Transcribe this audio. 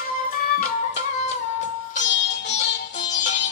(no speech)